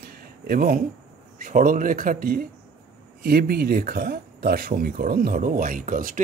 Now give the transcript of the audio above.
এবং সরলরেখাটি এবি রেখা, তার সমীকরণ ধরো y equals to.